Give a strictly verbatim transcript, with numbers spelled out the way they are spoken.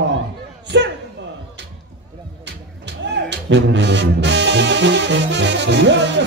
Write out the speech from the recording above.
Sí. Y ahí